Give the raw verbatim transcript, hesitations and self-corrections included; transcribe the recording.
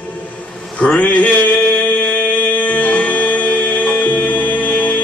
Pray.